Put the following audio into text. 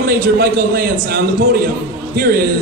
Major Michael Lantz on the podium. Here is